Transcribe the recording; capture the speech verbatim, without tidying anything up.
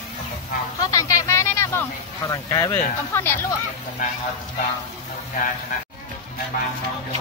ផុសតាំងកែបានទេណាបង ផុសតាំងកែទេ កំផុសអ្នកលក់ តំណាងឲ្យសង្ឃការគណៈដែលបានមក។